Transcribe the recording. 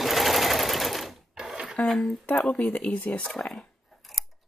And that will be the easiest way.